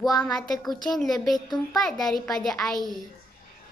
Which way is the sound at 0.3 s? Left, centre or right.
Centre.